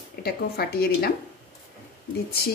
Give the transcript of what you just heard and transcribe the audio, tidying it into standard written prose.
এটাকেও ফাটিয়ে দিলাম। দিচ্ছি।